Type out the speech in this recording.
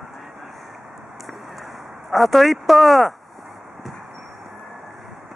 あと1本。